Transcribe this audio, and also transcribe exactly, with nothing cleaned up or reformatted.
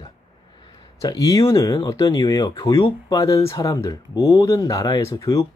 자, 이유는 어떤 이유예요? 교육받은 사람들, 모든 나라에서 교육.